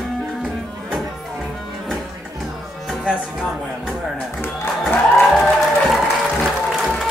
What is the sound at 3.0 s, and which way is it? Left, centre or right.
Music, centre.